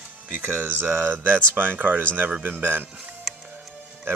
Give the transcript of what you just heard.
Because that spine card has never been bent.